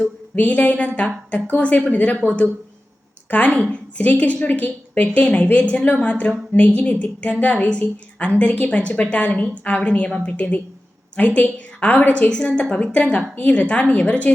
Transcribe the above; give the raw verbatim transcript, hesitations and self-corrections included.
వీలైనంత తక్కువసేపు నిద్రపోతూ, కానీ శ్రీకృష్ణుడికి పెట్టే నైవేద్యంలో మాత్రం నెయ్యిని దిట్టంగా వేసి అందరికీ పంచిపెట్టాలని ఆవిడ నియమం పెట్టింది. అయితే ఆవిడ చేసినంత పవిత్రంగా ఈ వ్రతాన్ని ఎవరు